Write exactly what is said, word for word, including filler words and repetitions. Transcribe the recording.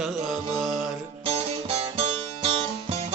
Yanar.